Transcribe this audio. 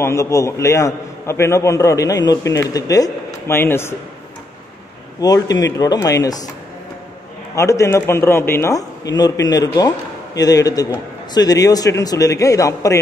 அங்கே போகும் இல்லையா? அப்போ என்ன பண்ணுறோம் அப்படின்னா இன்னொரு பின் எடுத்துக்கிட்டு மைனஸ், வோல்ட் மீட்டரோட மைனஸ். அடுத்து என்ன பண்ணுறோம் அப்படின்னா இன்னொரு பின் இருக்கும், இதை எடுத்துக்குவோம். ஸோ இது ரியோஸ்டேட்னு சொல்லியிருக்கேன். இது அப்பர்.